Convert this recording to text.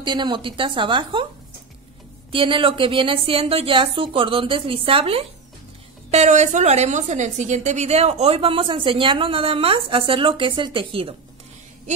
Tiene motitas abajo. Tiene lo que viene siendo ya su cordón deslizable. Pero eso lo haremos en el siguiente video. Hoy vamos a enseñarnos nada más a hacer lo que es el tejido.